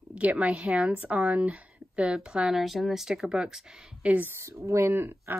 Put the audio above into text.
get my hands on the planners and the sticker books is when